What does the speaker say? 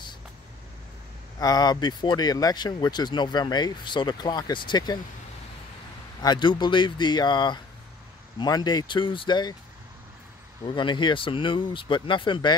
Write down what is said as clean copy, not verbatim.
Before the election, which is November 8th, so the clock is ticking. I do believe the Monday, Tuesday, we're going to hear some news, but nothing bad.